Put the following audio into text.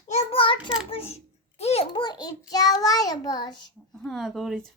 Ya bu otobüs değil, bu itfaiye var ya boş. Ha doğru.